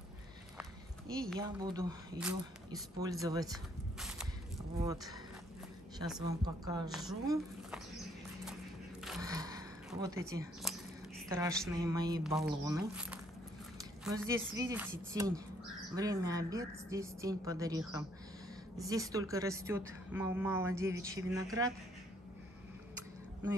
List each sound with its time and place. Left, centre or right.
1.4 s speech: centre
4.0 s a sound: centre
6.0 s a woman's voice: centre
6.9 s speech: centre
9.2 s a sound: centre
11.2 s a woman's voice: centre